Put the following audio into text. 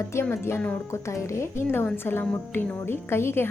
ಮಧ್ಯ ಮಧ್ಯ ನೋಡ್ಕೋತಾ ಇರಿ. ಇಂದ ಒಂದ್ಸಲ ಮುಟ್ಟಿ ನೋಡಿ, ಕೈಗೆ.